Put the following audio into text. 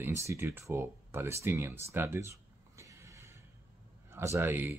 Institute for Palestinian Studies. As I